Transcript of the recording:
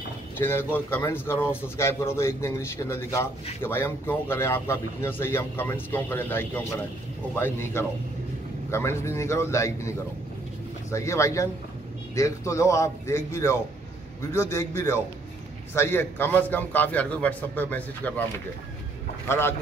Channel को comments करो, subscribe करो। तो एक ने इंग्लिश के अंदर लिखा कि भाई हम क्यों करें, आपका बिजनेस है, हम कमेंट्स क्यों करें, लाइक क्यों करें। ओ भाई नहीं करो, कमेंट्स भी नहीं करो, लाइक भी नहीं करो। सही है भाईजान, देख तो लो, आप देख भी रहे हो, वीडियो देख भी रहे हो, सही है। कम से कम काफ़ी हर कोई व्हाट्सएप पे मैसेज कर रहा है मुझे, हर आदमी।